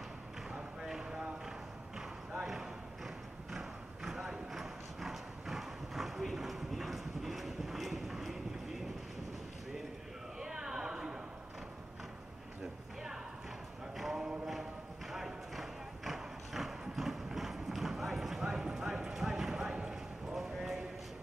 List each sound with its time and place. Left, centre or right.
0.8 s a sound: centre
2.4 s a sound: centre
3.5 s clip-clop: centre
10.4 s a sound: centre
13.9 s clip-clop: centre
14.2 s music: centre
14.5 s clip-clop: centre
19.7 s clip-clop: centre
20.3 s clip-clop: centre